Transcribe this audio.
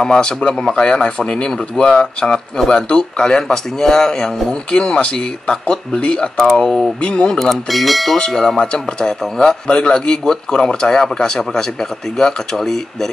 Selama sebulan pemakaian iPhone ini menurut gue sangat ngebantu kalian pastinya yang mungkin masih takut beli atau bingung dengan 3uTools segala macam, percaya atau enggak. Balik lagi, gue kurang percaya aplikasi-aplikasi pihak ketiga kecuali dari